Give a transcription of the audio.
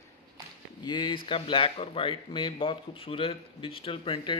ये इसका ब्लैक और वाइट में बहुत खूबसूरत डिजिटल प्रिंटेड।